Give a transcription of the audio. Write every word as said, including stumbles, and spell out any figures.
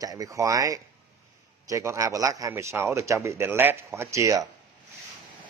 Chạy với khói. Trên con A Black hai mười sáu được trang bị đèn led khóa chìa.